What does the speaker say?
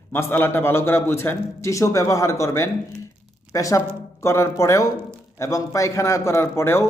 মাসআলাটা ভালো করে বুঝেন। টিস্যু ব্যবহার করবেন পেশাব করার পরেও এবং পায়খানা করার পরেও।